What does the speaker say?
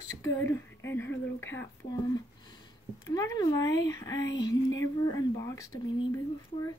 Good in her little cat form. I'm not gonna lie, I never unboxed a Beanie Boo before.